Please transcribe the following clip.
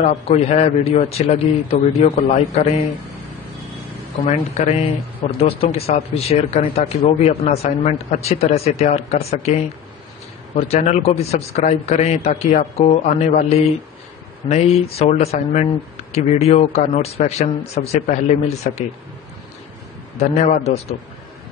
आपको यह वीडियो अच्छी लगी तो वीडियो को लाइक करें, कमेंट करें और दोस्तों के साथ भी शेयर करें ताकि वो भी अपना असाइनमेंट अच्छी तरह से तैयार कर सकें। और चैनल को भी सब्सक्राइब करें ताकि आपको आने वाली नई सोल्ड असाइनमेंट की वीडियो का नोटिफिकेशन सबसे पहले मिल सके। धन्यवाद दोस्तों।